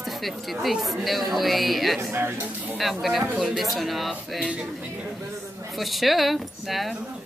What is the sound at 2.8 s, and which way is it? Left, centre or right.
A woman's voice, centre.